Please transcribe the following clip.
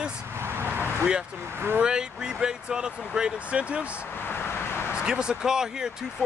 We have some great rebates on them, some great incentives. Just give us a call here at 2.